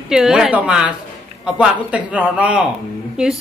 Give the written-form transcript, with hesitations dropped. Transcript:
Mulai to, Mas. Apa aku teng rono?